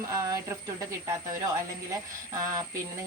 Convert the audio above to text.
Drift would കിട്ടാത്തവരോ അല്ലെങ്കിൽ പിന്നെ.